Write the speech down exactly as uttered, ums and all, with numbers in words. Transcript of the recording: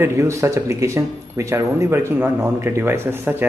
Use such applications which are only working on non-rooted devices such as.